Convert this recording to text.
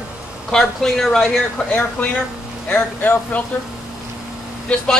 Carb cleaner right here, air cleaner, air filter. This bike.